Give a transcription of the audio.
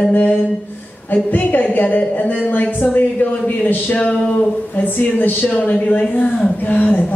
And then I think I get it, and then like something would go and be in a show, I'd see it in the show, and I'd be like, oh God, I thought.